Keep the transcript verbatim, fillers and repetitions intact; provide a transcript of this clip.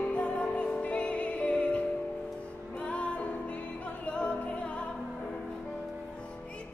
Al aprendiz, maldigo lo que amo.